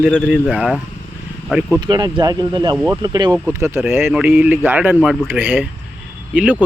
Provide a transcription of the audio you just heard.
ಇರೋದ್ರಿಂದ ಅವ್ರಿಗೆ ಕುತ್ಕೊಳಕ್ಕೆ ಜಾಗ ಇಲ್ದಲೆ ಆ ಹೋಟ್ಲ್ ಕಡೆ ಹೋಗಿ ಕುತ್ಕೋತಾರೆ. ನೋಡಿ, ಇಲ್ಲಿ ಗಾರ್ಡನ್ ಮಾಡಿಬಿಟ್ರೆ ಇಲ್ಲೂ.